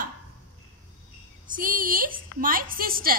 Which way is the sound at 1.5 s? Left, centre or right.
Right.